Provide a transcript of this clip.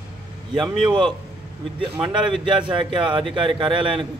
MEO మండల విద్యాశాఖ అధికారి కార్యాలయానికి.